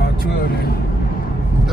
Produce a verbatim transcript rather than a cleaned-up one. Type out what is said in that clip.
Uh, twelve then.